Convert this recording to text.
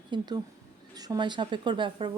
কিন্তু সময় সাপেক্ষর ব্যাপার।